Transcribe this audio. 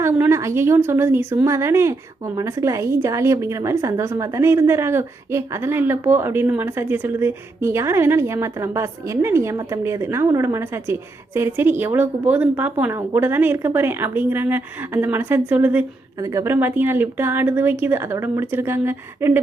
ஆகணும்னு ஐயையோன்னு சொன்னது நீ சும்மா தானே, உன் மனசுக்குள்ள ஐ ஜாலி அப்படிங்கிற மாதிரி சந்தோஷமாக தானே இருந்த ராகவ். ஏ அதெல்லாம் இல்லை போ அப்படின்னு மனசாட்சியை சொல்லுது. நீ யாரை வேணாலும் ஏமாற்றலாம் பாஸ், என்ன நீ ஏமாற்ற முடியாது, நான் உன்னோட மனசாட்சி. சரி சரி எவ்வளோக்கு போகுதுன்னு பார்ப்போம், நான் உன் கூட தானே இருக்க போகிறேன் அப்படிங்கிறாங்க அந்த மனசாட்சி சொல்லுது. அதுக்கப்புறம் பார்த்தீங்கன்னா லிஃப்ட் ஆடுது வைக்கிது, அதோட முடிச்சிருக்காங்க. ரெண்டு.